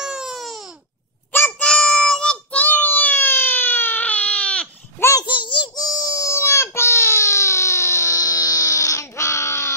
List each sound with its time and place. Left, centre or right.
0.0 s baby cry: centre
1.6 s child singing: centre
5.2 s a sound: left
5.9 s baby cry: left